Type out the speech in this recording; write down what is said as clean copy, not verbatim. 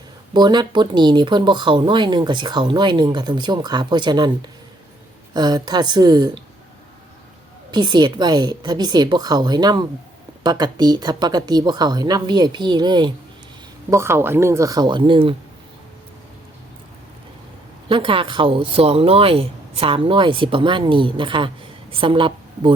โบนัสปลดหนี้นี่เพิ่นบ่เข้าน้อยหนึ่งก็สิเข้าน้อยหนึ่งค่ะท่านผู้ชมค่ะเพราะฉะนั้น ถ้าซื้อ พิเศษไว้ ถ้าพิเศษบ่เข้าให้นำปกติ ถ้าปกติบ่เข้าให้นำ VIP เลย บ่เข้าอันหนึงก็เข้าอันหนึง ลางคาเข้าสองน้อยสามน้อยสิประมาณนี้นะคะสำหรับโบ